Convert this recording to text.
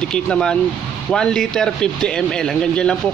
Dikit naman, 1 liter 50 ml. Hanggang dyan lang po.